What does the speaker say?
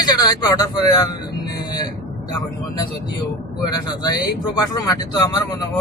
যেটা রাইত 12টার পরে আর এমনি ডাকইন না, যদিও খুব একটা সাজা। এই প্রবাসর মাটি তো আমার মনে হয়।